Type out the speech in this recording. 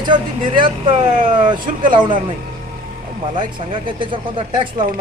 त्याच्यावरती निर्यात शुल्क लावणार नाही. मला एक सांगा की त्याच्यावर कोणता टॅक्स लावणार?